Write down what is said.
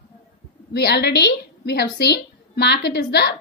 We have seen market is the